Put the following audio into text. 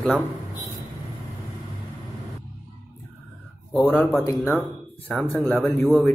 Overall பார்த்தீங்கன்னா Samsung level யூவை.